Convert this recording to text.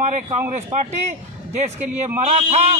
हमारे कांग्रेस पार्टी देश के लिए मरा था।